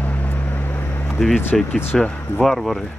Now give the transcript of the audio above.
Дивіться, які це варвари.